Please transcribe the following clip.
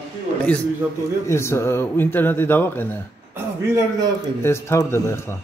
ის ინტერნეტი დავაყენე. ვინ არის დააყენე? ეს მთავრდება ეხლა.